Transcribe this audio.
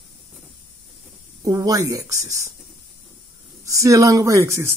y-axis. See along y-axis.